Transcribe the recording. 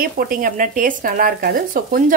போட்டிங்க அப்படின்னா டேஸ்ட் நல்லா இருக்காது. ஸோ கொஞ்சம்